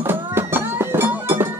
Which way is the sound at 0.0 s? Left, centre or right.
Right.